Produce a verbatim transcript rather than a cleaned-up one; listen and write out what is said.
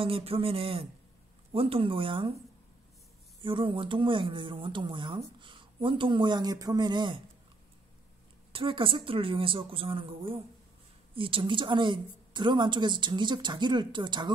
모양의 표면에 원통 모양, 요런 원통 모양입니다. 이런 원통 모양. 원통 모양의 표면에 트랙과 섹터를 이용해서 구성하는 거고요. 이 전기적 안에 드럼 안쪽에서 전기적 자기를 자극.